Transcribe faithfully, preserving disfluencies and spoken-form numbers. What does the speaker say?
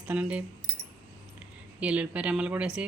వేస్తానండి. ఎల్లుల్లిపాయ రెమ్మలు కూడా వేసి.